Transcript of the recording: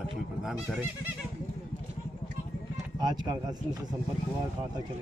लक्ष्मी प्रदान करे। आज कहाँ कहाँ से संपर्क हुआ और कहाँ तक चले?